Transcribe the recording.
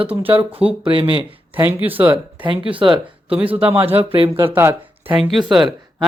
तुमच्यावर खूप प्रेम आहे. Thank you sir, thank you sir. तुम्ही सुद्धा माझ्यावर प्रेम करतात. Thank you sir.